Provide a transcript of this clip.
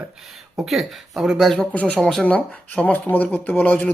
ওকে, তারপরে ব্যাসবাক্য সহ সমাসের নাম, সমাস তোমাদের করতে বলা হয়েছিল।